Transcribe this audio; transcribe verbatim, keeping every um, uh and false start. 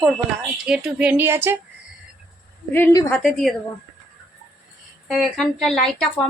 করবো না, আজকে একটু ভেন্ডি আছে, ভেন্ডি ভাতে দিয়ে দেবো। এখানটা লাইটটা কম।